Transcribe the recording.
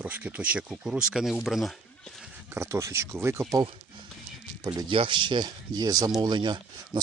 Трошки тут ще кукурузка не убрана. Картошечку викопав. По людях ще є замовлення на.